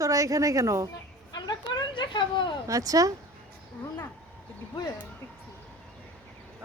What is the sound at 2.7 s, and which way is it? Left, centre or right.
Speech, right.